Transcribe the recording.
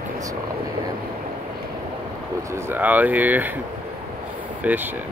So, man, we're just out here fishing.